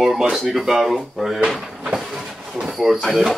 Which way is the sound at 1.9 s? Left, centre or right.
Centre.